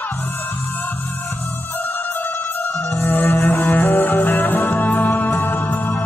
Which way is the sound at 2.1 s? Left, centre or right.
Left.